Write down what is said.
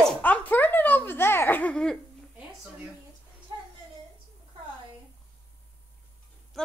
I'm putting it over there. Answer me. It's been 10 minutes. I'm gonna cry.